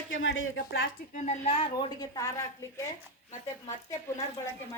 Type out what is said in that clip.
ಮಾಡಿ ಈಗ ಪ್ಲಾಸ್ಟಿಕ್ನೆಲ್ಲ ರೋಡ್ಗೆ ತಾರ ಹಾಕ್ಲಿಕ್ಕೆ ಮತ್ತೆ ಮತ್ತೆ ಪುನರ್ಬಳಕೆ ಮಾಡಿ.